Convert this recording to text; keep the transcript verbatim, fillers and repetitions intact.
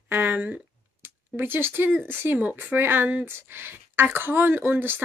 Um, we just didn't seem up for it, and I can't understand.